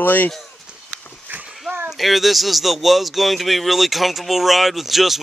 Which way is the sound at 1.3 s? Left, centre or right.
Right.